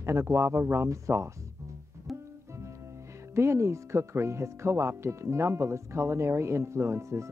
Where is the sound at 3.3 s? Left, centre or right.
Right.